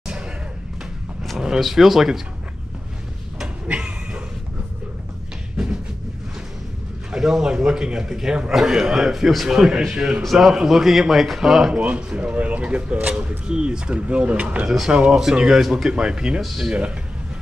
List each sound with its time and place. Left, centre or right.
1.6 s speech: centre
3.6 s a sound: right
7.1 s a man's voice: centre
9.9 s a man's voice: centre
10.3 s a man's voice: centre
11.7 s a man's voice: right; by 15.9 s centre
15.9 s a man's voice: centre
16.3 s speech: centre